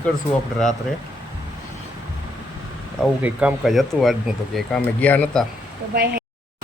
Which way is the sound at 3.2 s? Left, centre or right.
Centre.